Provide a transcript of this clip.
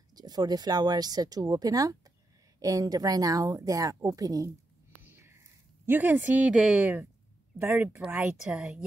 for the flowers to open up, and right now they are opening. You can see the very bright